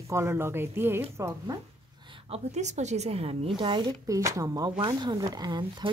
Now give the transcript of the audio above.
Colour लगाइदिएँ है फ्रगमा। अब त्यसपछि चाहिँ हामी direct page number 130।